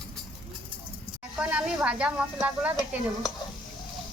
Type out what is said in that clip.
এখন আমি ভাজা মশলাগুলো বেটে নেব।